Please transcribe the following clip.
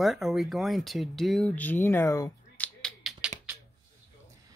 What are we going to do, Geno?